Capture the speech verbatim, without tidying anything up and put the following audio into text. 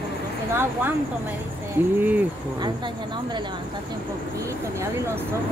Que no aguanto, me dice. Hijo. Anda, ya no, hombre, levantate un poquito, le abrí los ojos.